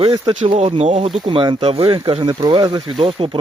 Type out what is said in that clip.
Вистачило одного документа. Ви, каже, не привезли свідоцтво про